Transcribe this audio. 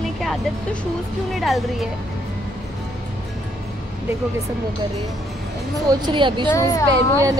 की आदत, तो शूज क्यों नहीं डाल रही है? देखो कैसे मुंह कर रही है. सोच रही है अभी शूज पहनूं या.